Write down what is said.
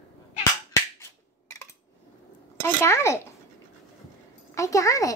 I got it. I got it.